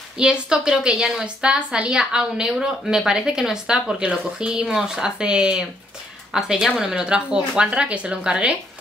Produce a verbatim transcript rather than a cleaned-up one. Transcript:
Y esto creo que ya no está, salía a un euro, me parece que no está porque lo cogimos hace, hace ya, bueno, me lo trajo Juanra, que se lo encargué.